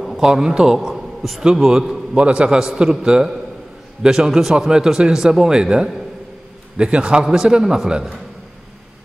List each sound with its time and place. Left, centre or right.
0.0 s a sound: centre
0.3 s a man's voice: centre
2.5 s speech: centre